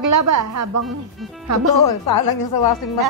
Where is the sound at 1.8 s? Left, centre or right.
Left.